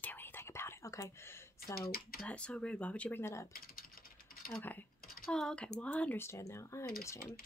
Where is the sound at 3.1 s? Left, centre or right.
Left.